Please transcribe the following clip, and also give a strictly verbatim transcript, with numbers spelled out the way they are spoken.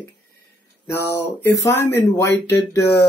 Now, if I'm invited uh,